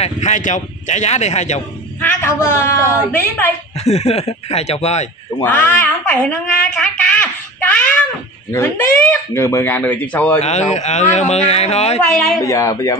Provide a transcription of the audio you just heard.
20, trả giá đi 20. Hai cậu bí đi. 20 thôi. Đúng rồi. À, không phải nó nghe cá cá cá. Mình biết. Người 10.000 người chim sâu ơi. 10.000 thôi. Bây giờ.